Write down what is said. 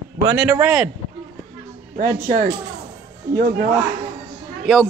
Run in the red. Red shirt. You a girl? Yo.